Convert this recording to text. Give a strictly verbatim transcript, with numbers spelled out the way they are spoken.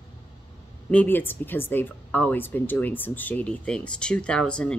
Maybe it's because they've always been doing some shady things. two thousand.